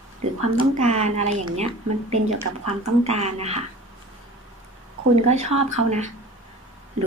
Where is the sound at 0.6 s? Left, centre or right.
Centre.